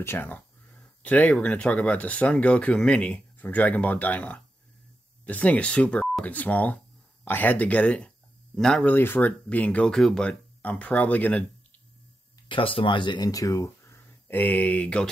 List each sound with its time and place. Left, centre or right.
0.0 s speech: left; by 8.8 s centre
8.8 s speech: left; by 10.3 s centre
10.6 s speech: centre
12.4 s speech: left
13.3 s speech: left
14.2 s speech: left